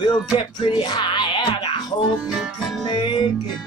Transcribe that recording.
We'll get pretty high and I hope you can make it.